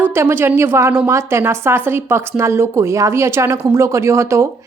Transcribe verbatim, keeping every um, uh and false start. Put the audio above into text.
તેમજ અન્ય વાહનોમાં તેના સાસરી પક્ષના લોકોએ આવી અચાનક હુમલો કર્યો હતો.